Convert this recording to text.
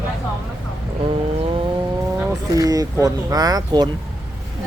โอ้ สี่คน ห้าคน